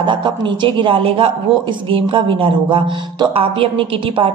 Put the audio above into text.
Cup नीचे गिरा लेगा वो इस गेम का विनर होगा। तो आप भी अपनी किटी पार्टी।